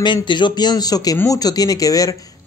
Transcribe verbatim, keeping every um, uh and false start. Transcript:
Yo pienso que mucho tiene que ver.